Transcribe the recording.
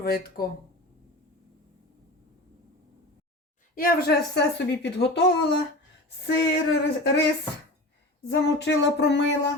Швидко. Я вже все собі підготовила. Сир, рис замочила, промила.